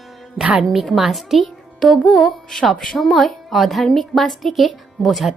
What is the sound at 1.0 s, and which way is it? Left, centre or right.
Speech, centre.